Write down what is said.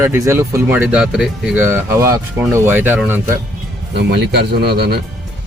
Diesel full ಮಾಡಿದ್ದಾತ್ರಿ. ಈಗ ಹವಾ ಹಾಕ್ಸ್ಕೊಂಡು ಒಯ್ತಾರೋಣ ಅಂತ. ನಮ್ಮ ಮಲ್ಲಿಕಾರ್ಜುನ ಅದಾನ.